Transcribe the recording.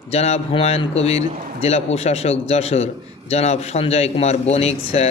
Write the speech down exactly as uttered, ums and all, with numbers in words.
জনাব হুমায়ুন কবির, জেলা প্রশাসক, যশোর। জনাব সঞ্জয় কুমার বণিক স্যার।